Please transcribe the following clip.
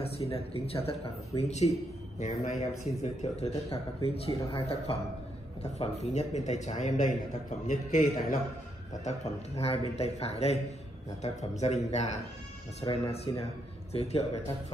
Xin kính chào tất cả các quý anh chị. Ngày hôm nay em xin giới thiệu tới tất cả các quý anh chị nó hai tác phẩm. Tác phẩm thứ nhất bên tay trái em đây là tác phẩm Nhất Kê Tài Lộc, và tác phẩm thứ hai bên tay phải đây là tác phẩm Gia Đình Gà. Và sau đây em xin giới thiệu về tác phẩm.